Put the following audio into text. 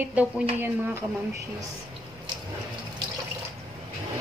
Daw po niya yan mga kamamshis.